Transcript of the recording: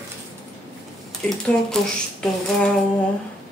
I to kosztowało.